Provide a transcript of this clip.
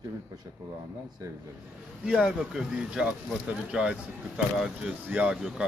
Cemil Paşa Konağı'ndan sevgilerim. Diyarbakır deyince aklıma tabii Cahit Sıtkı Tarancı, Ziya Gökalp.